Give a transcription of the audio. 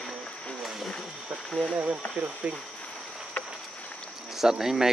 ទឹកគ្នាដែរមិនជ្រុះពីង សត្វនេះម៉ែ។